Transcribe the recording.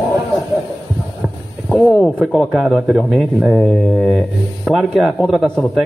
Como foi colocado anteriormente, claro que a contratação do técnico